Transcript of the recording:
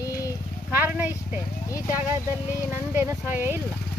ಈ ಕಾರಣ ಇಷ್ಟೇ, ಈ ಜಾಗದಲ್ಲಿ ನಂದೇನು ಸಹಾಯ ಇಲ್ಲ.